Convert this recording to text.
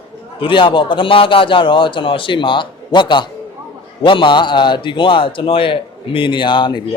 ဒုတိယပေါ့။ပထမကကြတော့ကျွန်တော်ရှေ့မှာဝက်ကဝက်မှာအာဒီကုန်းကကျွန်တော်ရဲ့အမေနေရာနေပြီး။